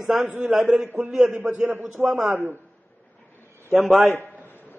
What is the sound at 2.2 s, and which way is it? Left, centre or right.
Speech, right.